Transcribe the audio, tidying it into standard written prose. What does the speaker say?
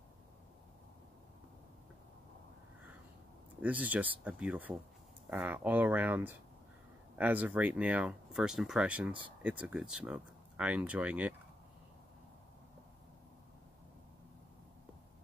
This is just a beautiful, all around, as of right now, first impressions, it's a good smoke. I'm enjoying it.